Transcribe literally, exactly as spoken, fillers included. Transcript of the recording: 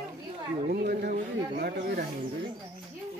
यो home गर्ने ठाउँमा चाहिँ माटोकै राख्नुहुन्छ कि?